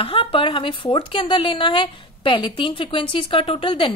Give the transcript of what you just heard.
यहाँ पर हमें फोर्थ के अंदर लेना है पहले तीन फ्रीक्वेंसीज का टोटल, then.